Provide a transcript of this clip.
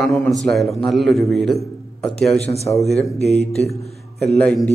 കാണുമ്പോൾ മനസ്സിലായല്ലോ, നല്ലൊരു വീട്, അത്യാവശ്യം സൗകര്യം, ഗേറ്റ്, എല്ലാ.